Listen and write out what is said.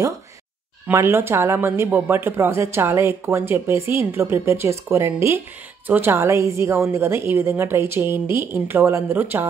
మనలో చాలామంది బొబ్బట్లు ప్రాసెస్ చాలా ఎక్కువ అని చెప్పేసి ఇంట్లో ప్రిపేర్ చేసుకోరండి. సో చాలా ఈజీగా ఉంది కదా, ఈ విధంగా ట్రై చేయండి. ఇంట్లో వాళ్ళందరూ చాలా.